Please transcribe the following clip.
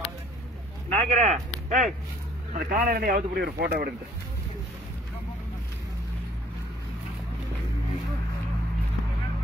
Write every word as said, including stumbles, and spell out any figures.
நாய்க்கிறேன், ஏய் அந்த காலையில அவுத்து ஒரு போட்டோ எடுத்து.